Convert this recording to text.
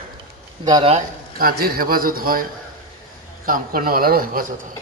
দ্বারা কাজের হেফাজত হয়, কাম করানোওয়ালারও হেফাজত হয়।